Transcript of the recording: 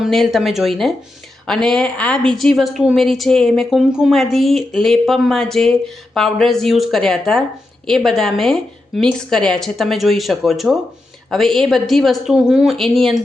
Thumbnail તમે જોઈને. અને આ બીજી વસ્તુ ઉમેરી છે એ મેં કુમકુમાદી લેપમમાં જે પાવડર્સ યુઝ કર્યા હતા એ બધા મેં મિક્સ કર્યા છે, તમે જોઈ શકો છો. હવે એ બધી વસ્તુ હું એની અંદર.